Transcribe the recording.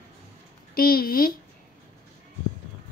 T.